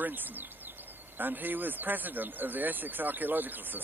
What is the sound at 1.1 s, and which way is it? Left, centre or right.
Speech, right.